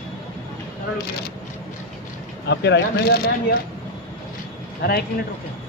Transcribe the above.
आपके राइट में। Ma'am here. जरा एक मिनट रुके।